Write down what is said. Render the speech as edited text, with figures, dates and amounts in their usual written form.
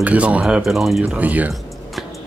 You don't have it on you though. Yeah.